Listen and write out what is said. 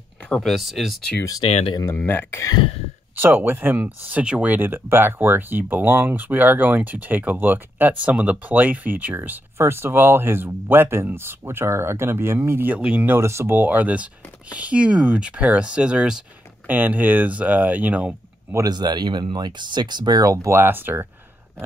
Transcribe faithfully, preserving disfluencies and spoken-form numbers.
Purpose is to stand in the mech. So with him situated back where he belongs, we are going to take a look at some of the play features. First of all, his weapons, which are gonna be immediately noticeable, are this huge pair of scissors and his, uh, you know, what is that, even like six barrel blaster.